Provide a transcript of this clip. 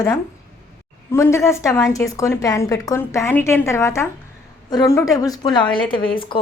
ముందుగా stove on చేసుకొని pan పెట్టుకొని, ప్యాన్ హీట్ అయిన తర్వాత 2 టేబుల్ స్పూన్ల ఆయిల్ అయితే వేసుకో.